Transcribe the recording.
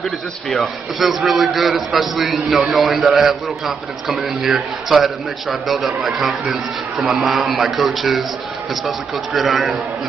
Good does this feel? It feels really good, especially, you know, knowing that I had little confidence coming in here. So I had to make sure I build up my confidence for my mom, my coaches, especially Coach Gridiron.